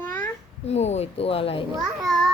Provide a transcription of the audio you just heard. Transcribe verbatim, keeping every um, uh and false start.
โอ้ยตัวอะไรเนี่ย